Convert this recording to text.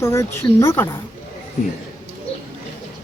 चिन्ह काढा.